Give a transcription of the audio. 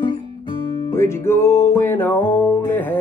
Where'd you go when I only had